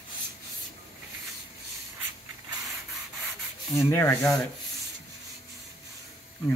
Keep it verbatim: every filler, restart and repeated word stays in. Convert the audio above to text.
And there I got it.